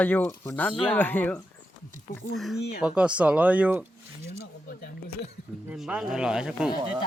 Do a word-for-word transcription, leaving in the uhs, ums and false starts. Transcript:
อยู่นั้นเลยอยู่ปกสลอยู่ Rồi sẽ cũng.